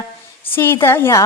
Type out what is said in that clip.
സീതയാ.